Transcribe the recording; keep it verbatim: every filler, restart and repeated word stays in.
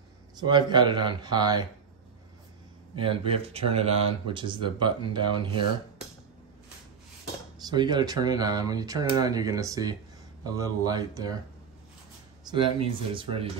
So I've got it on high, and we have to turn it on, which is the button down here. So you gotta turn it on. When you turn it on, you're gonna see a little light there. So that means that it's ready to.